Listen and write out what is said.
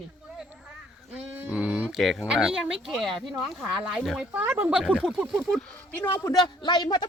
อืมแก่ข้างล่าง อันนี้ยังไม่แก่พี่น้องขาหลายหน่วยป้าดเบิ่งเบิ่งพุดพุดพุดพุดพุดพี่น้องพุดเด้อไล่มาแตะ